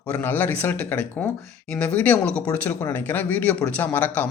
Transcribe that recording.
ஒரு நல்ல ரிசல்ட் கிடைக்கும். இந்த வீடியோ உங்களுக்கு பிடிச்சிருக்கும்னு நினைக்கிறேன். வீடியோ பிடிச்சா மறக்காமல்.